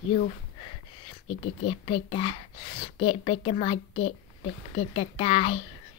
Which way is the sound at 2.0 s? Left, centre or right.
Centre.